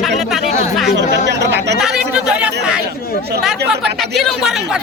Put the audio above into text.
তার একটু চাই, তার একটু ধরে চাই, তার পকেটটা কিরম গরম।